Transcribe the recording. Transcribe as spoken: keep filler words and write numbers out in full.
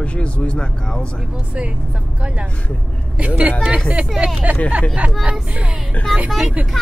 Jesus na causa. E você? Só fica olhando. Eu nada. Você, e você? Também.